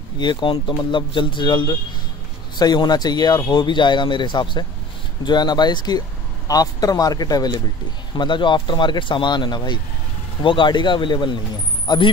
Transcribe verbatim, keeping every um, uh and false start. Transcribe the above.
ये कौन तो मतलब जल्द से जल्द सही होना चाहिए और हो भी जाएगा मेरे हिसाब से। जो है ना भाई इसकी after market availability, मतलब जो आफ्टर मार्केट सामान है ना भाई, वो गाड़ी का अवेलेबल नहीं है अभी।